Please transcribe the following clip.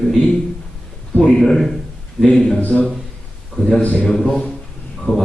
뿌리를 내리면서 거대한 세력으로.